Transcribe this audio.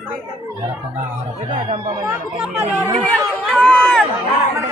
Harap tenang, harap tenang.